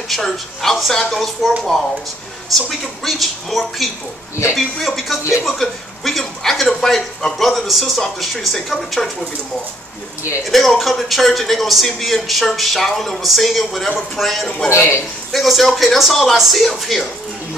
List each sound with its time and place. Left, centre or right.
0.1 s a man's voice: centre
2.5 s a man's voice: centre
10.5 s a man's voice: centre
14.8 s a man's voice: left
15.3 s a man's voice: centre